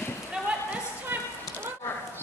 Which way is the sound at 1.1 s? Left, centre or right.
Right.